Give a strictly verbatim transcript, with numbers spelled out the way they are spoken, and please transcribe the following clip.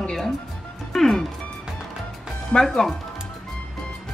참기름. 음, 맛있어.